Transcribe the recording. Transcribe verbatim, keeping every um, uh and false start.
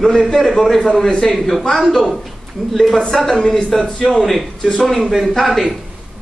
Non è vero, e vorrei fare un esempio. Quando le passate amministrazioni si sono inventate